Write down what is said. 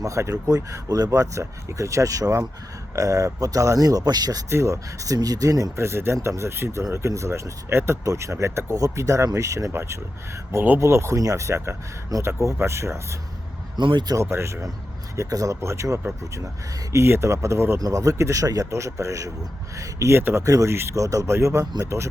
Махать рукой, улыбаться і кричать, що вам поталанило, пощастило з цим єдиним президентом за всі роки незалежності. Это точно, блядь, такого підара ми ще не бачили. Було хуйня всяка, но такого перший раз. Ну, ми й цього переживемо, як казала Пугачова про Путіна. И этого подворотного выкидыша я тоже переживу. И этого криворіжського долбоеба мы тоже.